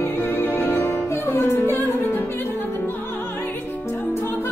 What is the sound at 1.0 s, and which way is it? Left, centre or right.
Music, left.